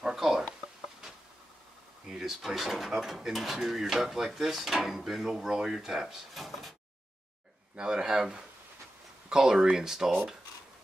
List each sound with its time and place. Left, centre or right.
0.0 s a sound: centre
2.0 s speech: centre
7.7 s speech: centre